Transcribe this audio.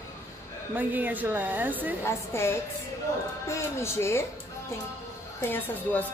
Manguinha de lese. Lastex, PMG, tem essas duas.